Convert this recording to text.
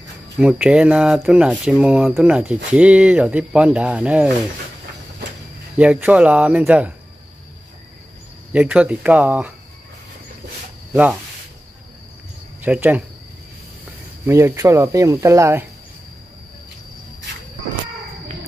Một chế nó tu nào chỉ mua tu nào chỉ rồi đi bón đà nữa. Giờ cho là mình giờ. Giờ cho thì có là sợ chân. Mình giờ cho là bây giờ một ta lại.